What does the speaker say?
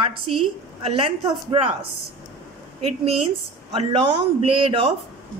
Part C, a length of grass. It means a long blade of